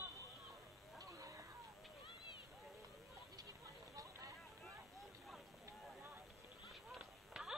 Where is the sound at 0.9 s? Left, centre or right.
Right.